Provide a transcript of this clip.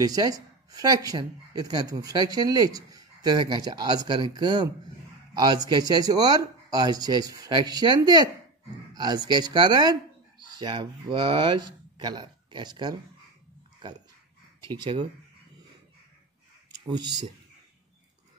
لیٚچھ اَسہِ فرٛیکشن۔ یِتھ کٔنۍ تِم فرٛیکشن لیٚچھ، تِتھَے کٔنۍ چھِ آز کَرٕنۍ کٲم۔ آز کیٛاہ چھِ اَسہِ اورٕ؟ آز چھِ اَسہِ فرٛیکشن دِتھ۔ آز کیٛاہ چھِ کَرٕنۍ؟ شاباش، کلر۔ کیٛاہ چھِ کَرُن؟ کلر۔ ٹھیٖک چھا گوٚو؟ وٕچھ سا۔